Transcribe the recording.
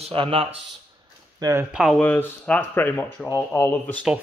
And that's powers. That's pretty much all of the stuff.